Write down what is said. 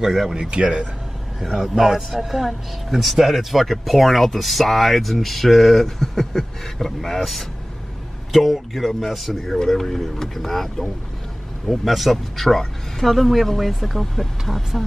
Like that when you get it. You know, no, it's instead it's fucking pouring out the sides and shit. Got a mess. Don't get a mess in here, whatever you do. We cannot, don't mess up the truck. Tell them we have a ways to go put tops on.